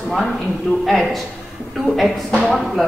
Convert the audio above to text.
1 into h 2x naught plus.